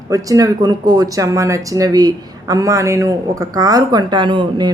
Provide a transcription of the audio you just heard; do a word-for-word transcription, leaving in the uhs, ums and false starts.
వచ్చినవి కొనుక్కోవచ్చు అమ్మ, నచ్చినవి. అమ్మ, నేను ఒక కారు కొంటాను. నేను.